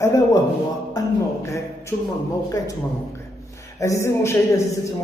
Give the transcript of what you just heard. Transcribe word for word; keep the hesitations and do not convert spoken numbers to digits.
ألا وهو الموقع ثم الموقع ثم الموقع. عزيزي المشاهد، عزيزتي.